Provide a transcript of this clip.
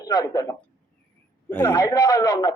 ఇప్పుడు హైదరాబాద్ లో ఉన్నా.